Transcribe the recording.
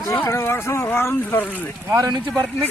ఇక్కడ వర్షం వారం నుంచి పడుతుంది. వారం నుంచి పడుతుంది.